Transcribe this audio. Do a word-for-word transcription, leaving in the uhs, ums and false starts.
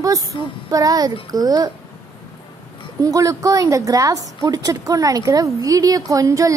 சூப்பராக இருக்குது. உங்களுக்கும் இந்த கிராஃப்ட் பிடிச்சிருக்கும்னு நினைக்கிறேன். வீடியோ கொஞ்சம்.